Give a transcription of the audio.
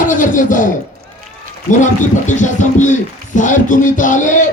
गरजेचं आहे. म्हणून आमची प्रतीक्षा संपली. साहेब, तुम्ही इथं आले.